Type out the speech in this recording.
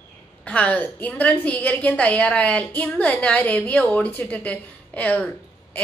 ഇന്ദ്രൻ സ്വീകരിക്കാൻ തയ്യാറായാൽ ഇന്ന് തന്നെ ആ രവിയെ ഓടിച്ചിട്ടിട്ട്.